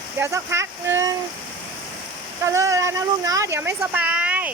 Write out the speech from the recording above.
เดี๋ยวสักพักหนึ่ง ก็เลิกแล้วนะลูกเนาะเดี๋ยวไม่สบาย